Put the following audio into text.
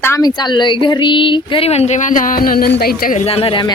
आता आम्ही चाललोय घरी. घरी म्हणजे माझ्या ननंदबाईच्या घरी जाणार आहे आम्ही.